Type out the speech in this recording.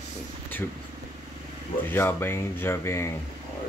To Jabang Jabang.